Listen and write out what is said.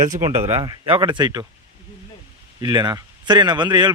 ಕೆಲ್ಸಕ್ಕೆ ಹೊಂಟೋದ್ರಾ? ಯಾವ ಕಡೆ ಸೈಟು? ಇಲ್ಲೇನಾ? ಸರಿ ಅಣ್ಣ, ಬಂದರೆ.